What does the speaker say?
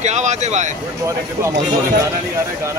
क्या बात है भाई। Good morning. देखो हमारा गाना नहीं आ रहा है, गाना।